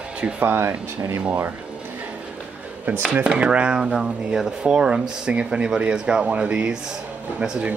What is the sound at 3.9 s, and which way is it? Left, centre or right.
Speech, centre.